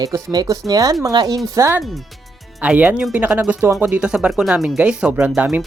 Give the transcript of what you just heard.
Mekos-mekos niyan, mga insan. Ayan yung pinaka nagustuhan ko dito sa barko namin, guys. Sobrang daming